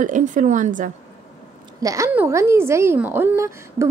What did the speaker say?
الإنفلونزا، لأنه غني زي ما قلنا.